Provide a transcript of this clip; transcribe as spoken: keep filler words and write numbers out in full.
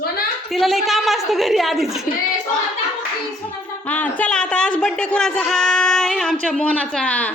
तिला लय काम असतं घरी आधीच. हा, चला आता आज बड्डे कोणाचा हाय? आमच्या मोहनाचा.